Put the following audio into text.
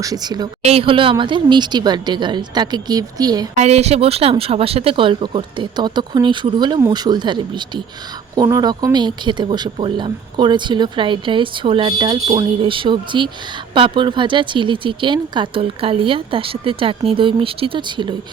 বসেছিল। এই হলো আমাদের মিষ্টি বার্থডে গার্ল। তাকে গিফট দিয়ে বাইরে এসে বসলাম সবার সাথে গল্প করতে। ততক্ষণই শুরু হলো মুষলধারে বৃষ্টি। কোনো রকমে খেতে বসে পড়লাম। করেছিল ফ্রাইড রাইস, ছোলার ডাল, পনিরের সবজি, পাঁপড় ভাজা, চিলি চিকেন, কাতল কালিয়া, তার সাথে চাটনি, দই মিষ্টি তো ছিলই।